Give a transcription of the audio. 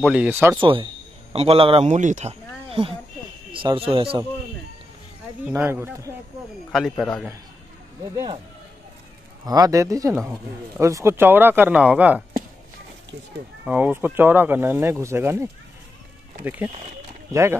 बोलिए सरसों है, हमको लग रहा है मूली था। सरसों है सब। नहीं गुड़ते, खाली पैर आ गए। हाँ दे दीजिए ना, हो गया। और उसको चौड़ा करना होगा। किसको? हाँ उसको चौड़ा करना है, नहीं घुसेगा नहीं। देखिए जाएगा।